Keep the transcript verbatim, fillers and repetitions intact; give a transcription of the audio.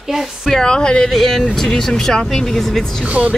Yes. We are all headed in to do some shopping because if it's too cold to